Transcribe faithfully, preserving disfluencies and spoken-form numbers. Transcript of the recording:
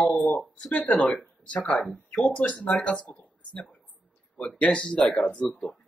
すべての社会に共通して成り立つことですね、これは。これ原始時代からずっと。